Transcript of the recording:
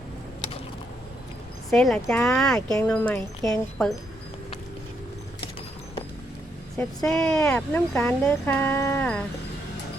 เสร็จละจ้า แกงหน่อไม้แกงเปอะ แซ่บๆ นำกันเด้อค่ะ